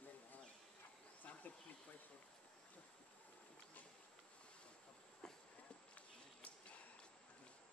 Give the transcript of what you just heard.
30 ភ្លេច3ឈុត។